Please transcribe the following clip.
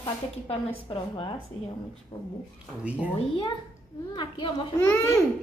Fatia aqui pra nós provar se realmente ficou bom. Olha. Olha. Aqui, ó, mostra a fatia.